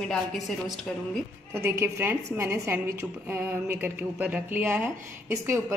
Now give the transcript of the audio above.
डाल के इसे रोस्ट करूँगी। तो देखिए फ्रेंड्स, मैंने सैंडविच मेकर के ऊपर रख लिया है। इसके ऊपर।